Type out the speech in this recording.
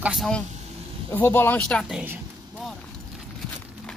Caçar um. Eu vou bolar uma estratégia. Bora.